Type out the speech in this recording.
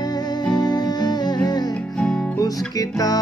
उस किताब।